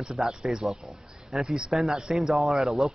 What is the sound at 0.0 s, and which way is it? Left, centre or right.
Speech, centre.